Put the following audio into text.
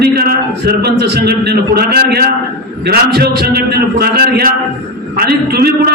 करा, सरपंच संघटनेनं पुढाकार घ्या, ग्रामसेवक संघटनेनं पुढाकार घ्या आणि तुम्ही पुढे.